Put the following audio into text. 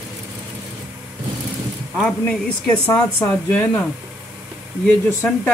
आपने इसके साथ साथ जो है ना ये जो सेंटर।